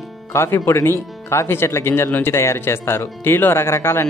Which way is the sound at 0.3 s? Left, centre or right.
Left.